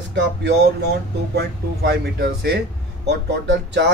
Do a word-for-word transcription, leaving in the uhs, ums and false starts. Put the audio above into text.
इसका pure lawn two point two five metre से और टोटल चार।